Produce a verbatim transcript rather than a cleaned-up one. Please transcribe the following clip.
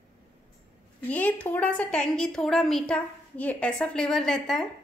ये थोड़ा सा टैंगी, थोड़ा मीठा, ये ऐसा फ्लेवर रहता है।